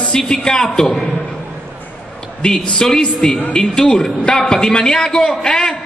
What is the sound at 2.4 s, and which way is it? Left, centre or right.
Speech, left.